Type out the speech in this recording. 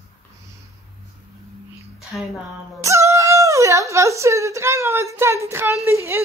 Keine Ahnung. Ja, was schöne dreimal, aber die trauen nicht.